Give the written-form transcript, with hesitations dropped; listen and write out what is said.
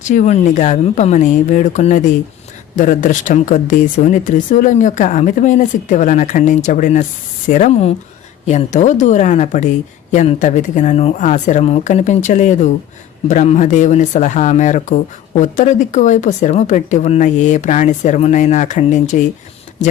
శివుణ్ణి గావింపమని వేడుకున్నది. దురదృష్టం కొద్దీ శివుని త్రిశూలం యొక్క అమితమైన శక్తి వలన ఖండించబడిన శిరము ఎంతో దూరాన పడి ఎంత వెతికినను ఆ శిరము కనిపించలేదు. బ్రహ్మదేవుని సలహా మేరకు ఉత్తర దిక్కు వైపు శిరము పెట్టి ఉన్న ఏ ప్రాణి శిరమునైనా ఖండించి